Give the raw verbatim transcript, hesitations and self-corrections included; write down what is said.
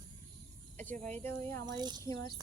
আচ্ছা, by the way, আমার এই খিমার।